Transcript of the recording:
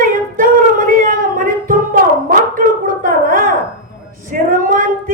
ಇದ್ದವನ ಮನೆಯಾಗ ಮನೆ ತುಂಬ ಮಕ್ಕಳು ಕೊಡ್ತಾನ. ಶ್ರೀಮಂತಿ.